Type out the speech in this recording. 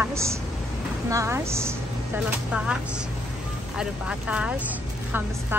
12 13 14 15.